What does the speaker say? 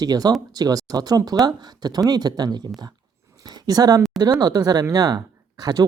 찍어서 트럼프가 대통령이 됐다는 얘기입니다. 이 사람들은 어떤 사람이냐? 가족.